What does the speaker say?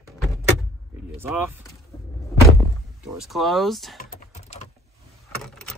Radio's off. Door's closed.